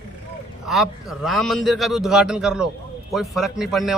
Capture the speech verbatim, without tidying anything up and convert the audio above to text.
आप राम मंदिर का भी उद्घाटन कर लो, कोई फर्क नहीं पड़ने।